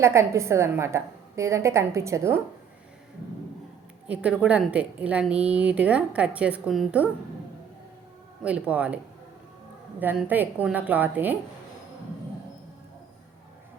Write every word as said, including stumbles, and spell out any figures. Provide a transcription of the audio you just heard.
ఇలా కనిపిస్తుంది అనమాట, లేదంటే కనిపించదు. ఇక్కడ కూడా అంతే, ఇలా నీట్గా కట్ చేసుకుంటూ వెళ్ళిపోవాలి. ఇదంతా ఎక్కువ ఉన్న క్లాతే.